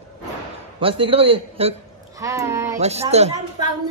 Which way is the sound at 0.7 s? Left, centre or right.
Centre.